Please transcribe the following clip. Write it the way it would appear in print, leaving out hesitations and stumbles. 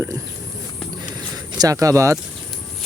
চাকাবাদ।